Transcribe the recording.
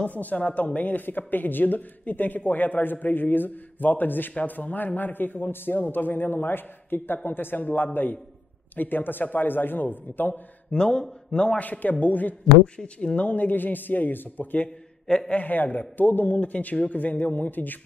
Funcionar tão bem, ele fica perdido e tem que correr atrás do prejuízo, volta desesperado, falando: "Mário, Mário, o que que aconteceu? Não estou vendendo mais, o que está acontecendo do lado daí?" E tenta se atualizar de novo. Então, não acha que é bullshit e não negligencia isso, porque é regra. Todo mundo que a gente viu que vendeu muito e